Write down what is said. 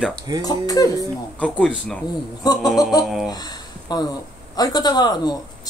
かっけえですな。かっこいいですな。うん。相方が。